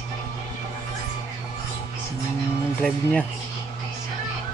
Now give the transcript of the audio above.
Drive niya.